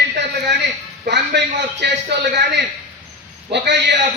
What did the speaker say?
పెయింటర్లు కానీ, plumbing work చేసేటోళ్ళు కానీ, ఒక